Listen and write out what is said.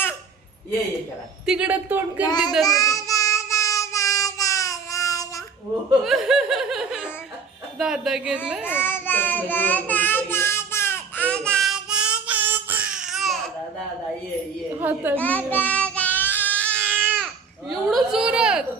ये ये करा. तिकडं तोंड करते दरवाजा. हो. दादा गेलाय. कसलं गोड बोलतोय. दादा दादा ये ये ये. हाताने एवढं जोरात.